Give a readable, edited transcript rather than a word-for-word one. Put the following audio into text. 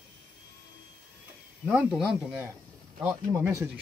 なんとなんとね、あ、今メッセージ。